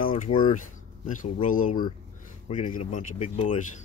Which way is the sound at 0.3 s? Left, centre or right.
Left.